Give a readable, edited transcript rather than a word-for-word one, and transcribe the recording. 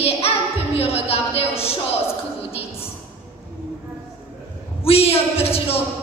Un peu mieux regarder aux choses que vous dites. Oui, impertinent.